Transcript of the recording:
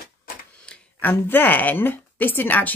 And then this didn't actually